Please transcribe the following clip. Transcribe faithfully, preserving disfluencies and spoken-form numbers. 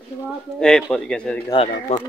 ए पहुंच गए घर आप।